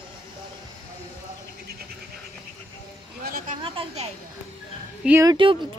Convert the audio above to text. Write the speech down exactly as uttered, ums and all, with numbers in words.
ये वाला कहाँ तक जाएगा? यूट्यूब।